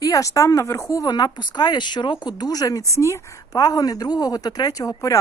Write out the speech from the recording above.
І аж там наверху вона пускає щороку дуже міцні пагони другого та третього порядку.